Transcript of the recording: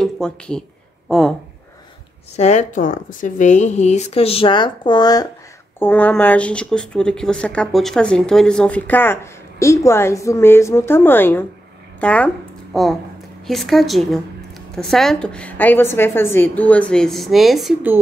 Aqui, ó, certo? Ó, você vem e risca já com a margem de costura que você acabou de fazer. Então, eles vão ficar iguais, do mesmo tamanho, tá? Ó, riscadinho, tá certo? Aí, você vai fazer duas vezes nesse, duas.